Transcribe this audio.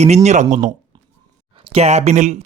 കിനിഞ്ഞിറങ്ങുന്നു. ക്യാബിനിൽ.